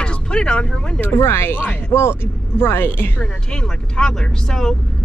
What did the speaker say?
Just put it on her window to keep her quiet. Well, right. Keep her entertained like a toddler. So.